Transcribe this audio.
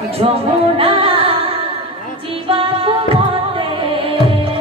ଯମୁନା ଯିବାକୁ ମତେ।